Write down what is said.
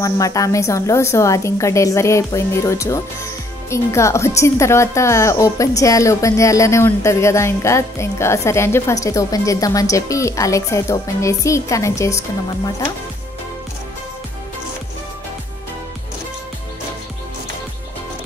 అనమాట అమెజాన్లో. సో అది ఇంకా డెలివరీ అయిపోయింది ఈరోజు. ఇంకా వచ్చిన తర్వాత ఓపెన్ చేయాలనే ఉంటుంది కదా, ఇంకా సరే అని చెప్పి ఫస్ట్ అయితే ఓపెన్ చేద్దామని చెప్పి అలెక్సా అయితే ఓపెన్ చేసి కనెక్ట్ చేసుకున్నాం అనమాట.